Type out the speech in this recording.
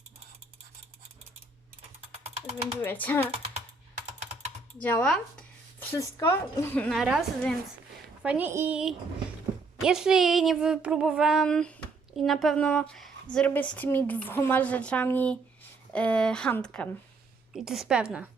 Więc wiecie, działa wszystko na raz, więc fajnie i jeszcze jej nie wypróbowałam i na pewno zrobię z tymi dwoma rzeczami handcam. I to jest pewne.